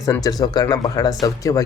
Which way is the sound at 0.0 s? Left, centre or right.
Centre.